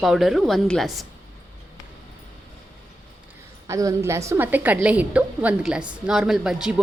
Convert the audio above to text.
Powder 1 glass, ಅದು 1 glass. ಮತ್ತು ಕಡಲೆ ಹಿಟ್ಟು 1 ಗ್ಲಾಸ್, ನಾರ್ಮಲ್ ಬಜ್ಜಿ.